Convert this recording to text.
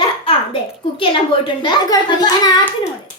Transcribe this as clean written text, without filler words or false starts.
ആ, അതെ, കുക്കിയെല്ലാം പോയിട്ടുണ്ട്. കുഴപ്പമില്ല, ഞാൻ ആട്ടിനോട്.